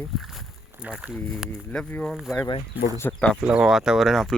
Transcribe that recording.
बाकी love you all, bye bye. बघू शकता आपलं वातावरण आपलं.